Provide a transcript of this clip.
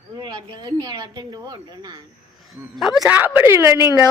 எண்ணெய் திண்டு போட்டு நான். அப்ப சாப்பிடுவீங்க நீங்க.